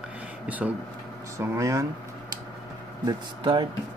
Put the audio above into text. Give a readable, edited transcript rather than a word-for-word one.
I-solve. So ngayon, let's start.